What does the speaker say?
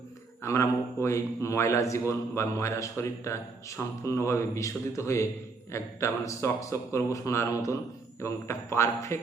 আমরা ওই ময়লা জীবন বা ময়লা শরীরটা সম্পূর্ণভাবে বিশোধিত হয়ে একটা মানে চকচক করবো সোনার মতন এবং একটা পারফেক্ট।